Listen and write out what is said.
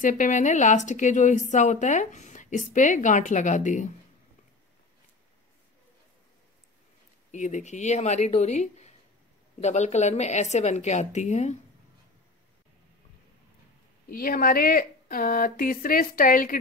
पे मैंने लास्ट के जो हिस्सा होता है इस पे गांठ लगा दी। ये देखिए, ये हमारी डोरी डबल कलर में ऐसे बन के आती है। ये हमारे तीसरे स्टाइल की।